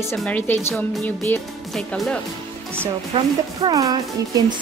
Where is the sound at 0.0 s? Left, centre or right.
Centre.